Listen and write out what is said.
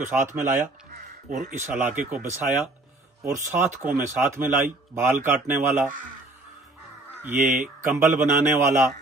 को साथ में लाया और इस इलाके को बसाया और सात कौमें साथ में लाई। बाल काटने वाला, ये कंबल बनाने वाला।